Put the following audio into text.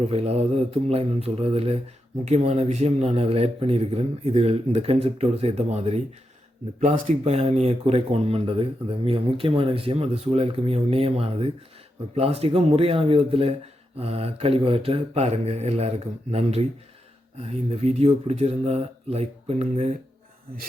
Profile, அதாவது தும்லைன்னு சொல்கிறது, அதில் முக்கியமான விஷயம் நான் அதில் ஆட் பண்ணியிருக்கிறேன். இது இந்த கன்செப்டோடு சேர்த்த மாதிரி இந்த பிளாஸ்டிக் பயணியை குறைக்கணுமென்றது அது மிக முக்கியமான விஷயம். அது சூழலுக்கு மிக நேயமானது. பிளாஸ்டிக்கும் முறையான விதத்தில் கழிவகற்ற பாருங்கள். எல்லாருக்கும் நன்றி. இந்த வீடியோ பிடிச்சிருந்தால் லைக் பண்ணுங்கள்.